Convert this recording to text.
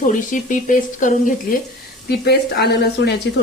थोडीशी पेस्ट करून घेतली. ती पेस्ट आलं लसूण याची.